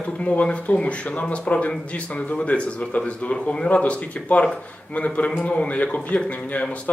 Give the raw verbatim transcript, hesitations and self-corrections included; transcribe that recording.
Тут мова не в тому, що нам насправді дійсно не доведеться звертатись до Верховної Ради, оскільки парк ми не перейменований як об'єкт, не міняємо статус.